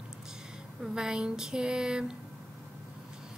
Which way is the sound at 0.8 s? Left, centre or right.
Centre.